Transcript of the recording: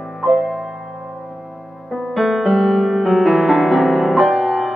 (no speech)